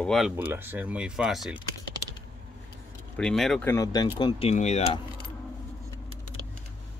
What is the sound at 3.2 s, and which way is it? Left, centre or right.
Speech, centre.